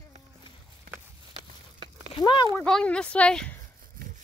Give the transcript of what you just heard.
Come on, we're going this way.